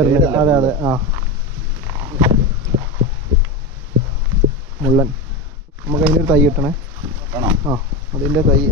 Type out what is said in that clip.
അതെ അതെ. ആ മുള്ളൻ. നമുക്ക് അതിന്റെ ഒരു തൈ കിട്ടണേ. ആ അതിന്റെ തൈ.